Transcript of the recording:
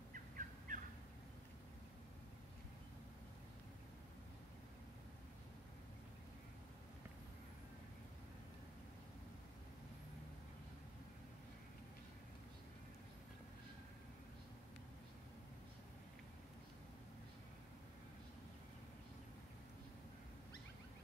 (no speech)